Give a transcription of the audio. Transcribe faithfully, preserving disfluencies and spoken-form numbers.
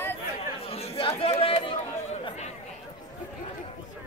Already.